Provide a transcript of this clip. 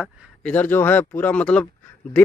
इधर जो है पूरा मतलब दिन।